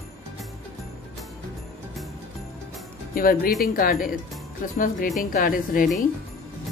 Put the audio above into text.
Your greeting card, Christmas greeting card is ready.